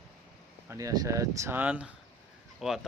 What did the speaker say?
आणि अशा छान.